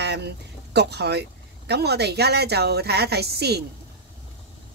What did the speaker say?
焗佢。咁我哋而家咧就睇一睇先。